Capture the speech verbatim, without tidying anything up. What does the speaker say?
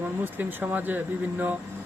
যেমন মুসলিম সমাজে বিভিন্ন।